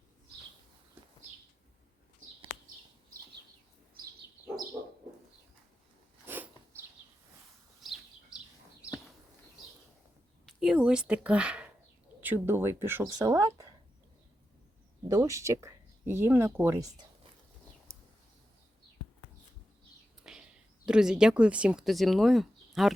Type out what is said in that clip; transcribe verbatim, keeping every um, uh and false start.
І ось така чудовий пішов салат, дощик їм на користь. Друзі, дякую всім, хто зі мною.